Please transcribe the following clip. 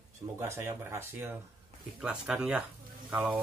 Semoga saya berhasil. Ikhlaskan ya kalau.